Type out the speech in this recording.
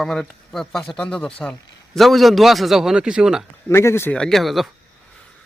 আমার পাশে টান দে ধরছাল। যাও, ওই যে দোয়া আছে, যাও, অনেক কিছু না নাকি কিছু আজ্ঞা হবে, যাও।